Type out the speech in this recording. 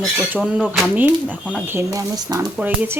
প্রচণ্ড ঘামি, দেখো না ঘেমে আমি স্নান করে গেছি।